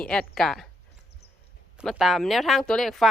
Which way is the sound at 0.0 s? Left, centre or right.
Centre.